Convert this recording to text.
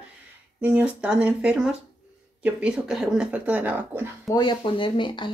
Niños tan enfermos, yo pienso que es algún efecto de la vacuna. Voy a ponerme a